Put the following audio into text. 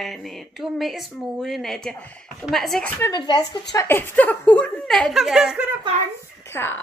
Du er mest modig, Nadia. Du må altså ikke smide mit vasketøj efter hunden, Nadia. Jeg bliver sgu da bange. Kar.